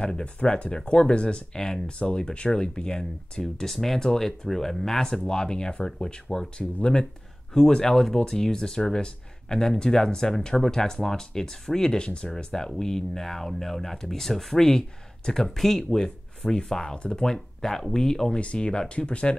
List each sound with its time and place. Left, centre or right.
0.0 s speech: left
6.8 s speech: left
17.2 s speech: centre
18.4 s speech: left